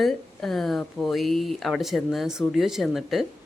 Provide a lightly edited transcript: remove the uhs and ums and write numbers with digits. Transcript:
പോയി അവിടെ ചെന്ന് സ്റ്റുഡിയോ ചെന്നിട്ട്.